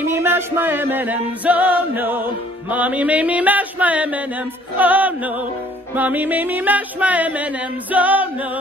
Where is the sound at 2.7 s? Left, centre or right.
Centre.